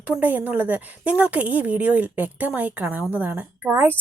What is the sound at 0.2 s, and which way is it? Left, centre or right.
A woman's voice, right.